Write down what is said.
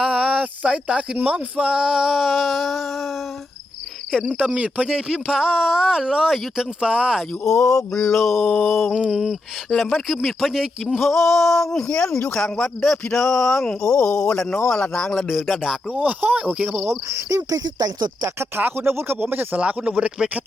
สายตาขึ้นมองฟ้า เห็นตะมีดพญายพิมพาลอยอยู่เทิงฟ้าอยู่โอ่งลง และมันคือมีดพญายกิมฮองเฮียนอยู่ข้างวัดเด้อพี่น้อง โอ้ละนอละนางละเดือกละดากโอ้ยโอเคครับผม นี่เป็นเพลงที่แต่งสดจากคาถาคุณวุฒิครับผมไม่ใช่สลาคุณวุฒิเป็นคา